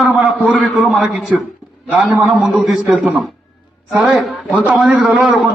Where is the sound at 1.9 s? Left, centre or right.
Centre.